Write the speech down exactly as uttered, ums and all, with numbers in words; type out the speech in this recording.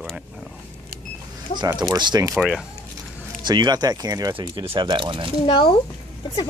On it. It's not the worst thing for you. So you got that candy right there. You could just have that one then. No. It's a